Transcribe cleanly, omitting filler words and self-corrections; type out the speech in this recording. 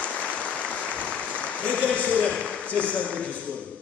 Ve gençlere seslenmek istiyorum.